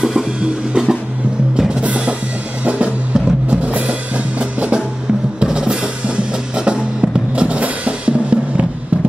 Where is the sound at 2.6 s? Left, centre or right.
Right.